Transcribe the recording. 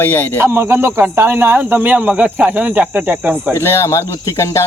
આ મગન તો કંટાળીને આવ્યો ને, તમે યાર મગજ ખાશો ને ટ્રેક્ટર ટ્રેક્ટર કરી. એટલે અમારા દૂધથી કંટાળ.